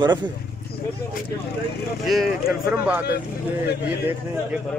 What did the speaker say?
बर्फ़ है? ये कंफर्म बात है जी, ये देख लें, ये बर्फ।